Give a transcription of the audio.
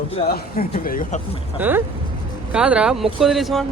కాదురా, మొక్క వదిలేసాం.